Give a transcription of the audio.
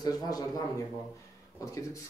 Też ważne dla mnie, bo od kiedy